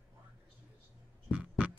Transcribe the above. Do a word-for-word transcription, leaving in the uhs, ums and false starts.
Marcus is two for